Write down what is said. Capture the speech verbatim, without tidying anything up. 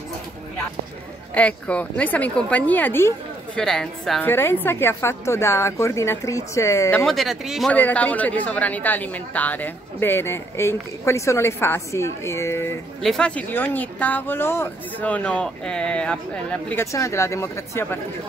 Ecco, noi siamo in compagnia di Fiorenza. Fiorenza, che ha fatto da coordinatrice, da moderatrice, moderatrice a un tavolo di sovranità alimentare. Bene, e in, quali sono le fasi? Eh... Le fasi di ogni tavolo sono eh, l'applicazione della democrazia partecipativa.